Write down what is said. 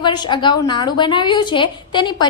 વર્ષ અગાઉ નાળું બનાવ્યું છે તેની.